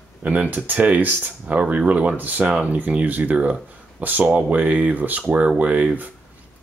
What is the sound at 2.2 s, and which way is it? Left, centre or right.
Speech, right.